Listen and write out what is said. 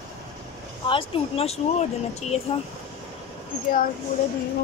आज टूटना शुरू हो जाना चाहिए था क्योंकि आज पूरे दिन।